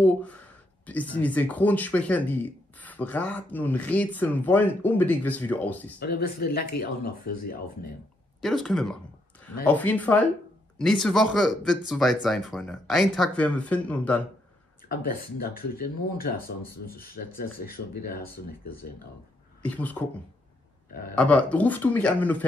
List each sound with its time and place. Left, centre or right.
0.0 s speech: centre
5.9 s speech: left
8.4 s speech: centre
14.9 s speech: left
19.6 s speech: centre
21.1 s speech: centre